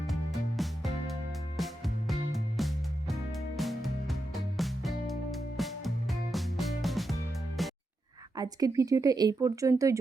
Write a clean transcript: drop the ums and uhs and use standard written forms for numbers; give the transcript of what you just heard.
আজকের ভিডিওটা এই পর্যন্তই।